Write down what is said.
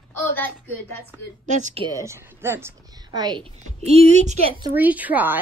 Oh, that's good. That's good. That's good. That's all right. You each get 3 tries.